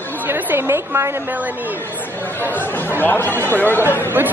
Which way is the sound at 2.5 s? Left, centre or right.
Left.